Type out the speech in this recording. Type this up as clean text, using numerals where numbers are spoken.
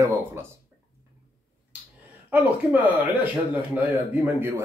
وخلاص. Alors كيما علاش هاد حنايا ديما نديرو.